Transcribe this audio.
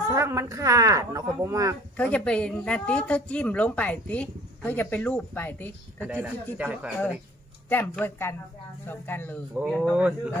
ช่างมันขาดเนาะ เขาบ่มัก เธออย่าไปนะติ เธอจิ้มลงไปติ เธออย่าไปลูบไปติ เธอจิ้ม จิ้ม จิ้ม เออ จ้ำด้วยกัน สองกันเลย โอ้ย